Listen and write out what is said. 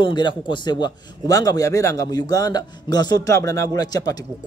Ongera kukosebwa, kubanga bwe yabeeranga mu Uganda ng'asobola otambula n'agula chapati ku.